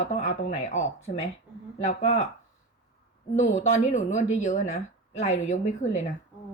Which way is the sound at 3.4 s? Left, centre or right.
Left.